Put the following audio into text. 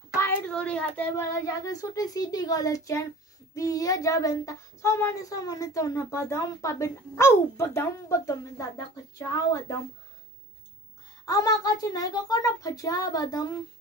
পায়ের দড়ি হাতে বেলা যাকে ছুটে সিটি গলে চেন দিয়ে যাবেন তা সমানে সমানে তো না বাদাম পাবেন। আউ বাদাম বাদাম দাদা কাঁচা বাদাম, আমার কাছে নাই কখনো ভাজা বাদাম।